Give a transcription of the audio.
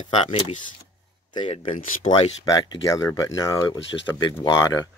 I thought maybe they had been spliced back together, but no, it was just a big wad of